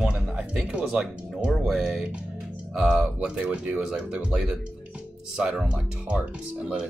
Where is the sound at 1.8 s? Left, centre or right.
Centre.